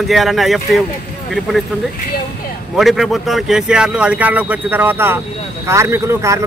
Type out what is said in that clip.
చేయాలని ఐఎఫ్టియు పిలుపునిస్తుంది. మోడీ ప్రభుత్వం, కేసీఆర్లు అధికారంలోకి వచ్చిన తర్వాత కార్మికులు, కార్మిక